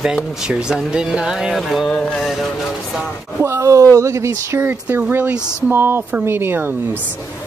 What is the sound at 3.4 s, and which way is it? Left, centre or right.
Speech, right.